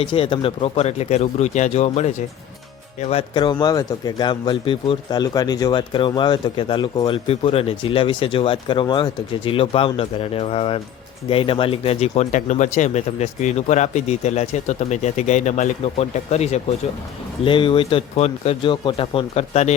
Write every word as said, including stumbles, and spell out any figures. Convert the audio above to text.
છે એ તમને પ્રોપર એટલે કે રૂબરૂ ત્યાં જોવા મળે છે. એ વાત કરવામાં આવે તો કે ગામ વલભીપુર, તાલુકાની જો વાત કરવામાં આવે તો કે તાલુકો વલભીપુર અને જિલ્લા વિશે જો વાત કરવામાં આવે તો કે જિલ્લો ભાવનગર. અને ગાયના માલિકના જે કોન્ટેક્ટ નંબર છે મેં તમને સ્ક્રીન ઉપર આપી દીધેલા છે, તો તમે ત્યાંથી ગાયના માલિકનો કોન્ટેક્ટ કરી શકો છો. લેવી હોય તો જ ફોન કરજો, ખોટા ફોન કરતા નહીં.